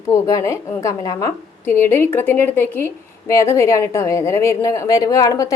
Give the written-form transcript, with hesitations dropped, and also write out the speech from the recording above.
പോവുകയാണ് കമലാമ്മ. പിന്നീട് വിക്രത്തിന്റെ അടുത്തേക്ക് വേദ വരികയാണ് കേട്ടോ. വേദന വരുന്ന വരവ് കാണുമ്പോൾ.